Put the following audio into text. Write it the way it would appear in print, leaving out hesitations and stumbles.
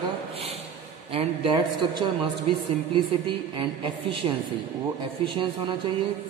And that structure must be simplicity and efficiency, वो efficiency होना चाहिए।